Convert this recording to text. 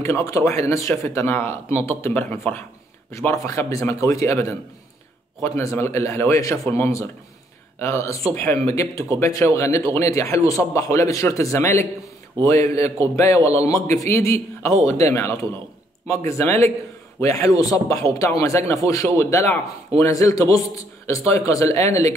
يمكن أكتر واحد الناس شافت أنا اتنططت امبارح من الفرحة، مش بعرف اخبي زملكاويتي ابدا. اخواتنا الأهلاوية شافوا المنظر. الصبح جبت كوباية شاي وغنيت أغنية يا حلو صبح، ولابس شيرت الزمالك والكوبايه ولا المج في ايدي اهو قدامي على طول اهو مج الزمالك ويا حلو صبح وبتاع، ومزاجنا فوق الشو والدلع. ونزلت بوست استيقظ الآن اللي.